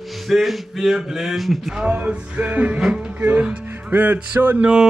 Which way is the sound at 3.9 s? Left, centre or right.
Right.